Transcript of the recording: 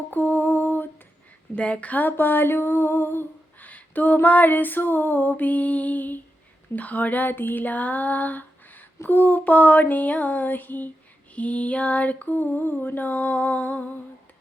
বুকুত দেখা পালো তোমাৰ ছবি, ধৰা দিলা গোপনে আহি হিয়াৰ কোণত।